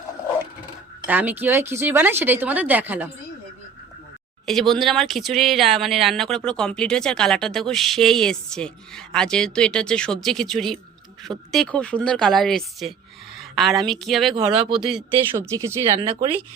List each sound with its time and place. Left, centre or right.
1.0 s speech: centre
4.4 s speech: centre
14.3 s speech: centre